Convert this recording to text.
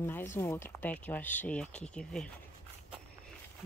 Mais um outro pé que eu achei aqui, quer ver?